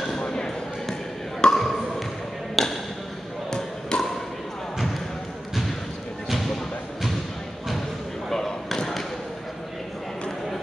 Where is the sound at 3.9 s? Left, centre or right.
Left.